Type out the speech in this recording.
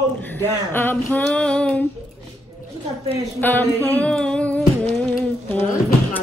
Down. I'm home. Look how fast you I'm home.